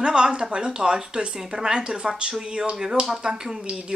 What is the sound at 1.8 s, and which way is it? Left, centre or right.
Speech, right.